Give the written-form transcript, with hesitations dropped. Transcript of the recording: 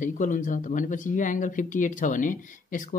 Equal हुन्छ। त भनेपछि यो एङ्गल 58 छ भने यसको।